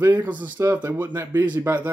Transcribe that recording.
Vehicles and stuff, they wasn't that busy back there.